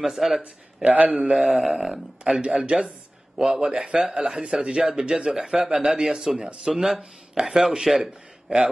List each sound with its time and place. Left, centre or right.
0.0 s speech: centre
0.8 s a man's voice: right
1.4 s a man's voice: centre
2.4 s a man's voice: right
3.3 s a man's voice: centre